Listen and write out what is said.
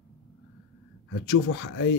هتشوفوا حقائق.